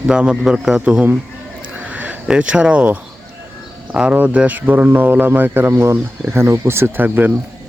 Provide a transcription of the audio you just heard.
দামাত বারকাতুহুম। এছাড়াও আরও দেশবরেণ্য ওলামায়ে কেরামগণ এখানে উপস্থিত থাকবেন।